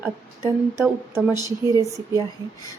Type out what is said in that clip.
अत्यंत उत्तम अशी ही रेसिपी आहे.